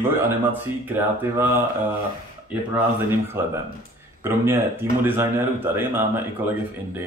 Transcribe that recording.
Vývoj animací, kreativa je pro nás denním chlebem. Kromě týmu designérů tady máme i kolegy v Indii.